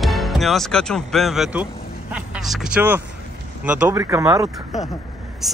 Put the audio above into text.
Няма да се качвам в BMW-то. Ще се кача на добри Камарото.